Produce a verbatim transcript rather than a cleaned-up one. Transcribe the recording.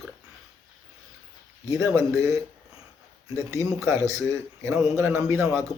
இதை வந்து இந்த திமுக அரசு, ஏன்னா உங்களை நம்பி தான் வாக்கு.